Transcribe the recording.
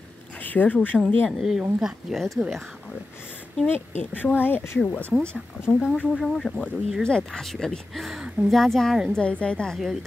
学术圣殿的这种感觉特别好的。因为也说来也是，我从小从刚出生什么，我就一直在大学里，我们家家人在大学里。